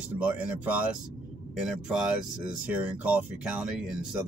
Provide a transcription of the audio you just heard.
About Enterprise. Enterprise is here in Coffee County in southern.